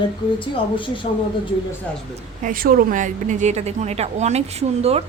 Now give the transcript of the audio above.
করেছি। অবশ্যই সমাদর জুয়েলার্সে আসবেন। হ্যাঁ, শোরুমে আসবেন। যে এটা দেখুন, এটা অনেক সুন্দর।